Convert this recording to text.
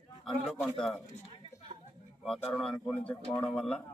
అందులో కొంత వాతావరణం అనుకూలించకపోవడం వల్ల.